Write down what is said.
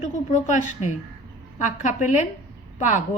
প্রকাশ নেই। আখ্যা পেলেন পাগল।